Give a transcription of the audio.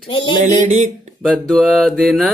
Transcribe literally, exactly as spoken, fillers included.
मेलेडिक्ट। बद्दुआ देना।